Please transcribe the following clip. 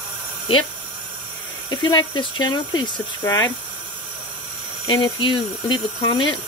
Yep. If you like this channel, please subscribe. And if you leave a comment,